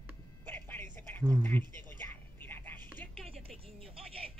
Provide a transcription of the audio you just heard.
Prepárense para cortar y degollar, piratas. Ya cállate, guiño. Oye.